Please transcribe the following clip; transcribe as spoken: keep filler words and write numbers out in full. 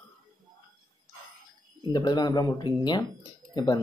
இந்த படத்தில் அந்த படம் போட்டிருக்கீங்க. இங்கே பாருங்கள்.